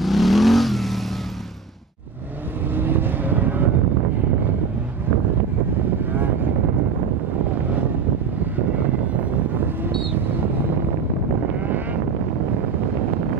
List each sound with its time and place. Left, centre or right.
0.0 s vehicle: centre
2.7 s vehicle: right
11.6 s vehicle: right